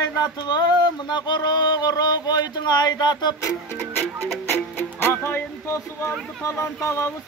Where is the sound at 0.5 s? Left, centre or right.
Left.